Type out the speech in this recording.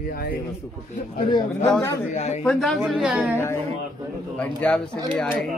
पंजाब से भी आए हैं। पंजाब से भी आए।